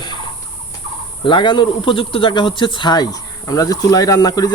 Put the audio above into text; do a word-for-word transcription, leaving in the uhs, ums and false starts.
লাগানোর উপযুক্ত জায়গা হচ্ছে ছাই। আমরা যে চুলায় রান্না করি।